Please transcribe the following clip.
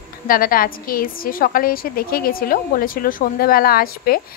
দাদাটা আজকে এসছে, সকালে এসে দেখে গেছিলো, বলেছিল সন্ধেবেলা আসবে।